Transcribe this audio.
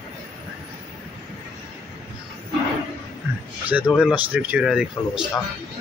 زادو غير la structure هذيك في الوسط.